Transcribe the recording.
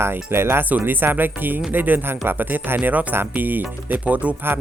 และล่าสุดลิซ่าแบล็คพิงค์ได้เดินทางกลับประเทศไทยในรอบ 3 ปี ได้โพสต์รูปภาพ